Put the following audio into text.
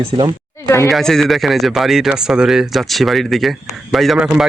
গেছিলাম। গাইস, এই যে দেখেন, এই যে বাড়ির রাস্তা ধরে যাচ্ছি বাড়ির দিকে। ভাই, আমরা এখন বাড়ি।